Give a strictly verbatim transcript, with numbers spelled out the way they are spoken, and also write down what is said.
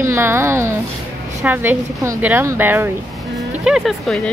Limão, chá verde com cranberry. O que, que é essas coisas?